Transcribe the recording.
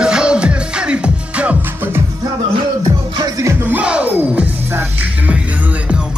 This whole damn city up, but this is how the hood go crazy in the mode. To make the hood go.